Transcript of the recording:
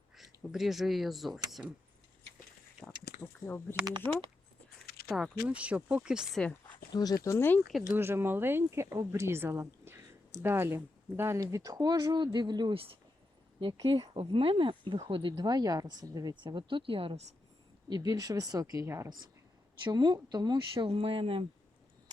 Обріжу її зовсім. Так, от поки обріжу. Так, ну що, поки все дуже тоненьке, дуже маленьке, обрізала. Далі відходжу, дивлюсь, які в мене виходить два яруси. Дивіться, от тут ярус і більш високий ярус. Чому? Тому що в мене